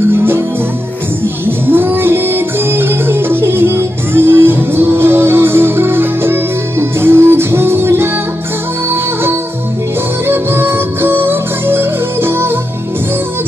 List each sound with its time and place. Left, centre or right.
1.4 s music: right
10.2 s music: right